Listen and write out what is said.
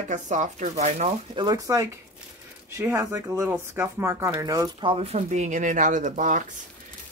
Like a softer vinyl. It looks like she has like a little scuff mark on her nose, probably from being in and out of the box.